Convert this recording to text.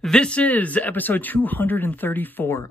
This is episode 234.